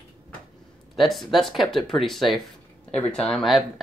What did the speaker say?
That's kept it pretty safe every time. I